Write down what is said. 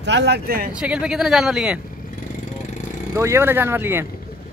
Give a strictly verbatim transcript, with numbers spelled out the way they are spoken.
चार लगते हैं। शकील पे कितने जानवर लिए हैं? दो ये वाले जानवर लिए हैं।